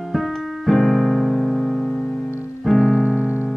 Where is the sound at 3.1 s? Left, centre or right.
Right.